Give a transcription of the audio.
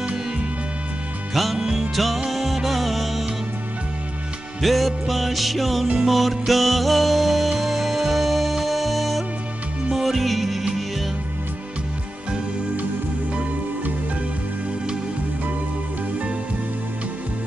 Cantaba de pasión mortal moría.